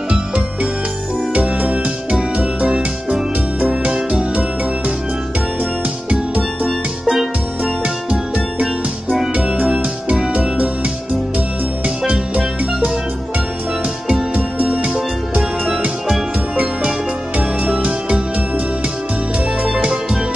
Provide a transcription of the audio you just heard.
(no speech)